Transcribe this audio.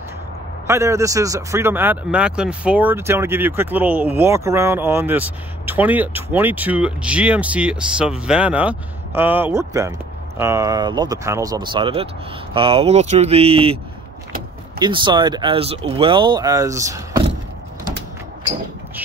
Hi there, this is Freedom at Macklin Ford. Today I want to give you a quick little walk around on this 2022 GMC Savana work van. Love the panels on the side of it. We'll go through the inside as well as.